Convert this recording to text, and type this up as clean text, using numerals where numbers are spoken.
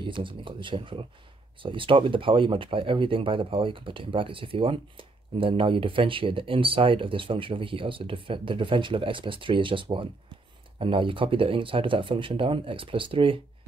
Using something called the chain rule. So you start with the power, you multiply everything by the power, you can put it in brackets if you want. And then now you differentiate the inside of this function over here. So the differential of x plus 3 is just 1. And now you copy the inside of that function down, x plus 3.